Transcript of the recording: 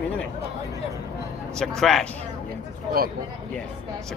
Isn't it? It's a crash. Yeah. What? Yeah. It's a